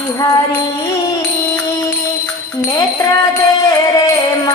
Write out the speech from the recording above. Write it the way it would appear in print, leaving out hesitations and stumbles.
हरी नेत्र दे रे.